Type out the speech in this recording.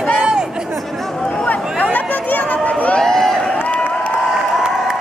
On applaudit, on applaudit.